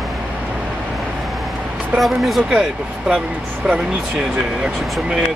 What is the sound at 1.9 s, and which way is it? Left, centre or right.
Speech, centre.